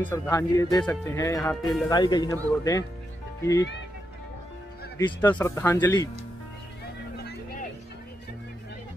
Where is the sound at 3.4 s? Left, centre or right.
Centre.